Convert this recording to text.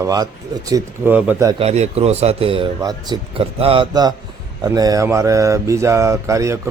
વાતચીત બધા કાર્યકરો સાથે વાતચીત કરતા હતા અને અમારે બીજા કાર્યકરો.